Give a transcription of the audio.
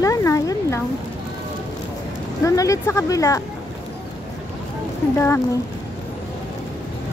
Wala na, yun lang. Doon ulit sa kabila. Ang dami.